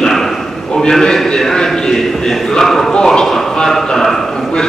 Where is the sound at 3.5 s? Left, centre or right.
Centre.